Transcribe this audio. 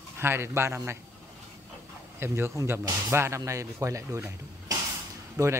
2 đến 3 năm nay. Em nhớ không nhầm là 3 năm nay mới quay lại đôi này. Đôi này.